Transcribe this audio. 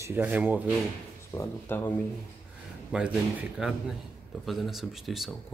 Já removeu os lados que tava meio mais danificado, né? Tô fazendo a substituição com